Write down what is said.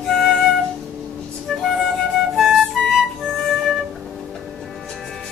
Tomorrow we can press rewind.